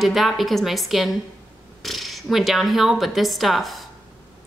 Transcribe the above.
Did that because my skin went downhill, but this stuff,